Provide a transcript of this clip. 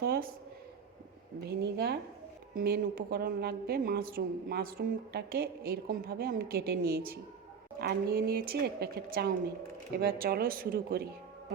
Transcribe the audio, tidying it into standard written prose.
Sauce, vinegar. Main উপকরণ লাগবে mushroom. মাশরুমটাকে এরকমভাবে আমি কেটে নিয়েছি আর নিয়ে নিয়েছি এক প্যাকেট চাউমিন। এবার চলো শুরু করি।